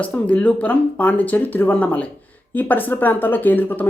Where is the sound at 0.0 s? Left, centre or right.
Centre.